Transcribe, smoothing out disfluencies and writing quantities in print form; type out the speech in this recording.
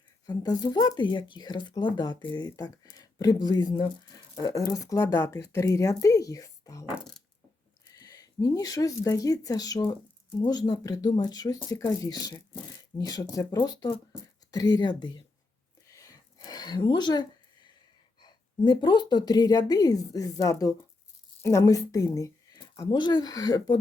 Фантазувати, як їх розкладати, і так приблизно розкладати в три ряди їх стало. Мені щось здається, що можна придумати щось цікавіше, ніж оце просто в три ряди. Може, не просто три ряди ззаду намистини, а може, по